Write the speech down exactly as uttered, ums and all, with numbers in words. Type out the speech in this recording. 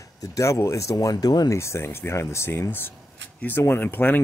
The devil is the one doing these things behind the scenes. He's the one implanting.